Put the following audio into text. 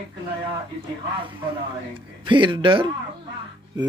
एक नया इतिहास बनाएंगे। फिर डर।